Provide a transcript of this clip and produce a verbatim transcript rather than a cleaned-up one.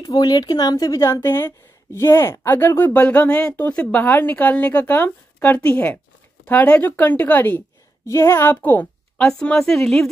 Violet के नाम से भी जानते हैं। यह अगर कोई बलगम है तो उसे बाहर निकालने का काम करती है। थर्ड है जो कंटकारी, यह आपको अस्थमा से रिलीफ।